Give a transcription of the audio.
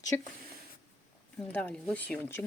Чик. Далі лосьйончик.